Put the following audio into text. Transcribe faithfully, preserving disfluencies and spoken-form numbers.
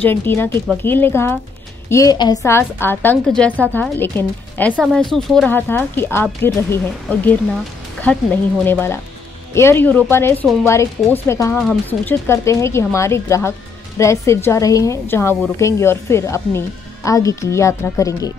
Argentina के एक वकील ने कहा, ये एहसास आतंक जैसा था, लेकिन ऐसा महसूस हो रहा था कि आप गिर रहे हैं और गिरना खत्म नहीं होने वाला। एयर यूरोपा ने सोमवार एक पोस्ट में कहा, हम सूचित करते हैं कि हमारे ग्राहक रेसिफ जा रहे हैं, जहां वो रुकेंगे और फिर अपनी आगे की यात्रा करेंगे।